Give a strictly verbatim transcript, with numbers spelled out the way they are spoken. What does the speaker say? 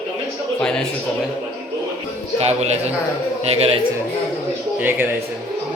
Final show चालू आहे. काय बोलायचं? हे करायचं, हे करायचं.